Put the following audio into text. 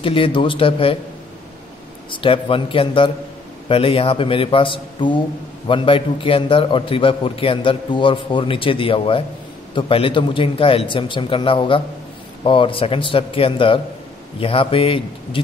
के लिए दो स्टेप है। स्टेप वन के अंदर पहले यहाँ पे मेरे पास 2 1/2 के अंदर और 3/4 के अंदर 2 और 4 नीचे दिया हुआ है, तो पहले तो मुझे इनका एलसीएम सेम करना होगा। और सेकंड स्टेप के अंदर यहाँ पे।